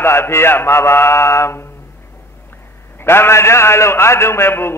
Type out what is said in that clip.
သာဖြစ်ရမှာပါ။ ကမ္မဋ္ဌာန်းအလုပ်အားထုတ်မဲ့ပုဂ္ဂ